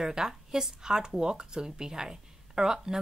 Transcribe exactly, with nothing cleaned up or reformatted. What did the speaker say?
က his hard work ဆိုပြီးပေးထားတယ်။အဲ့တော့